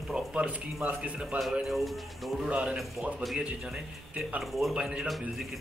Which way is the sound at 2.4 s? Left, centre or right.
Right.